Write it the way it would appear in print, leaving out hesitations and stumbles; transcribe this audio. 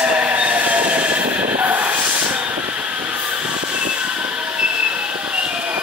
(no speech)